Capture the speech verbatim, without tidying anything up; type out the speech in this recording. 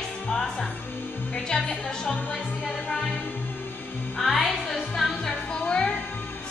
Awesome. Great job getting those shoulder blades together, Brian. Eyes, those thumbs are forward.